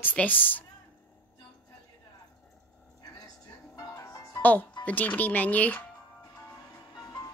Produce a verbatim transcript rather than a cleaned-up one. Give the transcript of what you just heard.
What's this? Oh, the D V D menu.